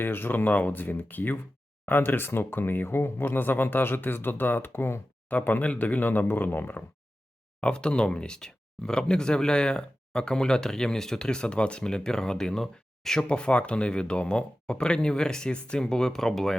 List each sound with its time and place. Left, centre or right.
0.0 s speech: left
5.3 s speech: left
7.6 s speech: left
8.4 s speech: centre
13.2 s speech: left; by 16.6 s centre